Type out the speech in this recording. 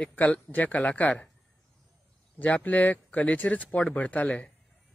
जे कलाकार जे आपले कलेचेरच पोट भरताले.